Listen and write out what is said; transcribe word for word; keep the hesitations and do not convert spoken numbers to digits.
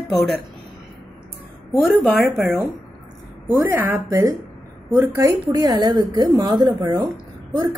Powder, ஒரு வாழைப்பழம், ஒரு ஆப்பிள், ஒரு கைப்பிடி அளவுக்கு மாதுளப்பழம், ஒரு.